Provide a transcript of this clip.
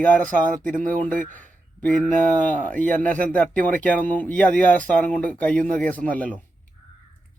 അധികാര സ്ഥാനത്തിരുന്നു കൊണ്ട് പിന്നെ ഈ അന്വേഷണത്തെ അട്ടിമറിക്കാനൊന്നും ഈ അധികാര സ്ഥാനം കൊണ്ട് കഴിയുന്ന കേസൊന്നുമല്ലല്ലോ.